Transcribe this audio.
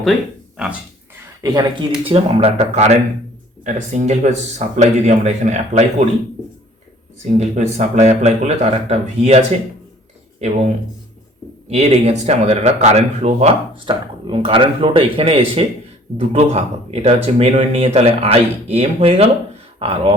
মতোই আছে। এখানে কি দিচ্ছিলাম আমরা? একটা কারেন্ট, একটা single phase supply যদি আমরা এখানে অ্যাপ্লাই করি, single phase supply apply করলে তার একটা ভি আছে এবং এর এগেনস্টে আমাদের একটা কারেন্ট ফ্লো হওয়া স্টার্ট করবে এবং কারেন্ট ফ্লোটা এখানে এসে দুটো ভাগ হবে। এটা হচ্ছে মেন ওয়াইন্ডিংয়ে, তাহলে I am হয়ে গেল, আর।